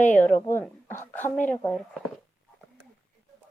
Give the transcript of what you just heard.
네, 여러분. 아, 카메라가 이렇게.